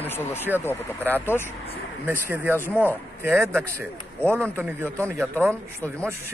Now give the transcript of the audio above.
Μισθοδοσία του από το κράτος, με σχεδιασμό και ένταξη όλων των ιδιωτών γιατρών στο δημόσιο.